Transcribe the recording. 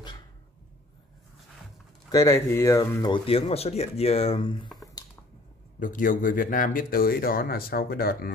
Cây này thì nổi tiếng và xuất hiện được nhiều người Việt Nam biết tới, đó là sau cái đợt.